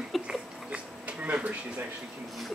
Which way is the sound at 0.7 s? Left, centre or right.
Right.